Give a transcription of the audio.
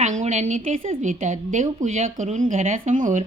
रांगोळ्यांनी ते सजवितात. देवपूजा करून घरासमोर.